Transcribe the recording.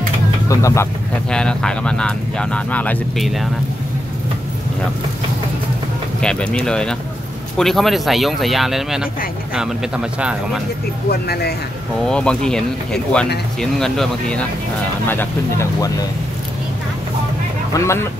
ต้นตำรับแท้ๆนะขายกันมานานยาวนานมากหลายสิบปีแล้วนะ นี่ครับ แกะแบบนี้เลยนะ พวกนี้เขาไม่ได้ใส่ยงใส่ยาเลยนะแม่นะ ไม่ใส่ไม่ใส่ มันเป็นธรรมชาติของมัน จะติดอวนมาเลยค่ะ โอ้บางทีเห็นอวนสีน้ำเงินด้วยบางทีนะมันมาจากขึ้นมาจากอวนเลย มัน